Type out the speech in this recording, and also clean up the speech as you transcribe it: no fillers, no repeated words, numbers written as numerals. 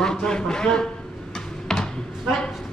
はい。